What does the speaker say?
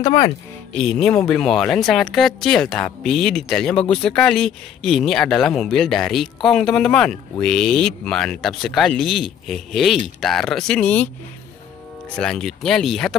Teman-teman, ini mobil molen sangat kecil tapi detailnya bagus sekali. Ini adalah mobil dari Kong teman-teman. Wait, mantap sekali. Hehe, taruh sini. Selanjutnya lihat.